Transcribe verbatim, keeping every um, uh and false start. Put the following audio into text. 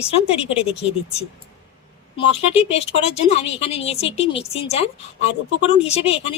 মিশ্রণ তৈরি করে দেখিয়ে দিচ্ছি। মশলাটি পেস্ট করার জন্য আমি এখানে নিয়েছি একটি মিক্সিং জার, আর উপকরণ হিসেবে এখানে।